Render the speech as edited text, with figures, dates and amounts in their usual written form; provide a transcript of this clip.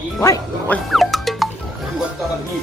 ว้ายโอ้ย